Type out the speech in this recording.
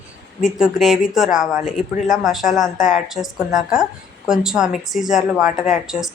With గ్రేవీతో రావాలి. ఇప్పుడు ఇలా మసాలా అంతా యాడ్ చేసుకున్నాక కొంచెం ఆ మిక్సీ జార్లో వాటర్ యాడ్ చేసుకుని.